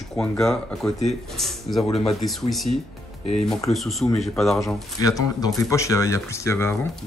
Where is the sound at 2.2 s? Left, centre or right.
Centre.